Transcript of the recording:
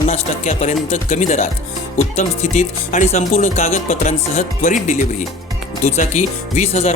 50 टक्क्यापर्यंत कमी दरात, उत्तम स्थितीत आणि संपूर्ण कागदपत्रांसह त्वरित डिलिव्हरी. दुचाकी 20,000.